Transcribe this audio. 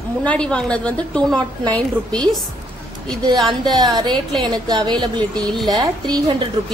முன்னாடி வாங்கினது வந்து 209 ருபீஸ். இது அந்த ரேட்ல எனக்கு அவைலபிலிட்டி இல்லை, 300 ருபீஸ்.